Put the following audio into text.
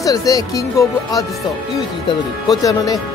したですね、キングオブアーティスト、ユージ・イタドリ。こちらのね、